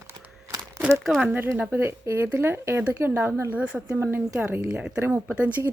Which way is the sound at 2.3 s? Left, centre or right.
Right.